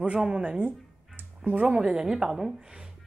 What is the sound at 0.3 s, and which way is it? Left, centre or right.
Speech, right.